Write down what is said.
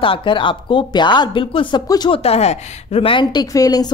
आकर आपको प्यार बिल्कुल सब कुछ होता है, रोमांटिक फीलिंग्स।